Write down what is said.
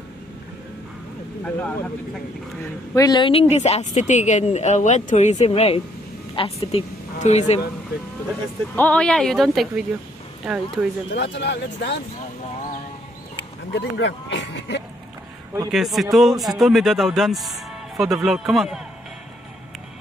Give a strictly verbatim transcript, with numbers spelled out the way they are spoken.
I know, I have to check dictionary. We're learning this aesthetic and uh, what tourism, right? Aesthetic tourism. Oh, oh yeah, you don't take video. Uh, tourism. Chala, chala, let's dance. I'm getting drunk. Okay, she told, she told me that I'll dance for the vlog. Come on.